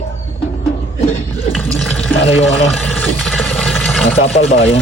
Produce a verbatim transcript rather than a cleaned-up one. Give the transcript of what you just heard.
Ano yung ano? Ang sapal ba yung